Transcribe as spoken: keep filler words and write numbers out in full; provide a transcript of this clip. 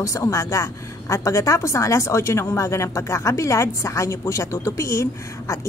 Sa umaga. At pagkatapos ng alas otso ng umaga ng pagkakabilad, saka nyo po siya tutupiin at